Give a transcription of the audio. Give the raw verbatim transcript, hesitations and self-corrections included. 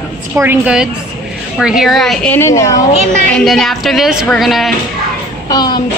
Sporting Goods. We're here at In-N-Out, and then after this, we're gonna um,